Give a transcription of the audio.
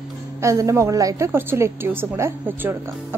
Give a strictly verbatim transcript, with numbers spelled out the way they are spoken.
അതിന്റെ മുകളിലായിട്ട് കുറച്ച് ലെറ്റ്യൂസും കൂടെ വെച്ച് കൊടുക്കാം.